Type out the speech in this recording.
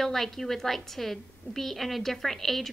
Like you would like to be in a different age.